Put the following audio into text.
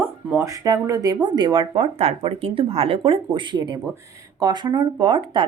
মশলাগুলো দেব, দেওয়ার পর তারপরে কিন্তু ভালো করে কষিয়ে নেব। কষানোর পর।